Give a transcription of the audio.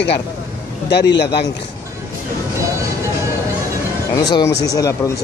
Dari Ladang. No sabemos si esa es la pronunciación.